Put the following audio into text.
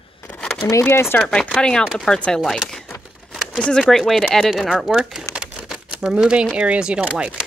And maybe I start by cutting out the parts I like. This is a great way to edit an artwork, removing areas you don't like.